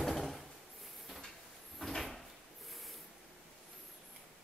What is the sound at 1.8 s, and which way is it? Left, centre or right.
Cupboard open or close, centre.